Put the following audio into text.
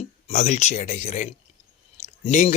மகிழ்ச்சி அடைகிறேன். நீங்கள்.